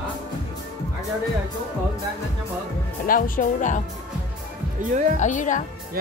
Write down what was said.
Bạn cho đi rồi xuống mượn, đang cho mượn. Đâu su đâu? Ở dưới á. Ở dưới đó.